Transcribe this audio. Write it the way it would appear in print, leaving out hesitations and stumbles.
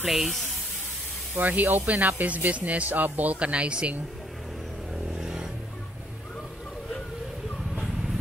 Place where he opened up his business of vulcanizing.